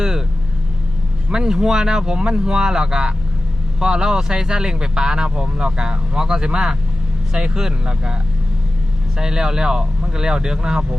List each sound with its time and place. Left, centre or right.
1.3 s speech: right
9.1 s speech: right